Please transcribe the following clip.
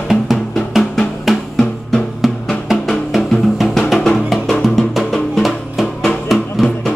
(no speech)